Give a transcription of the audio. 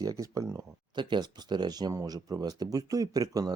Якість пального. Таке спостереження може провести будь-хто і переконатися.